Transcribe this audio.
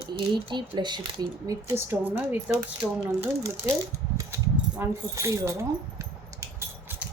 80 plus shipping with stone. Without stone வந்து உங்களுக்கு 150 வரும்.